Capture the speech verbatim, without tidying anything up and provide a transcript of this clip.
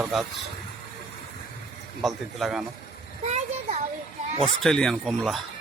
গাছ বালতিতে লাগানো, অস্ট্রেলিয়ান কমলা।